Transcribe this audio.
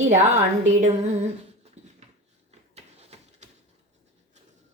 ലാണ്ടിടും.